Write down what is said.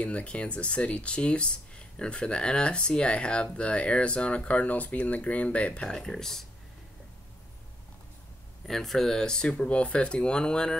The Kansas City Chiefs. And for the NFC, I have the Arizona Cardinals beating the Green Bay Packers. And for the Super Bowl 51 winner,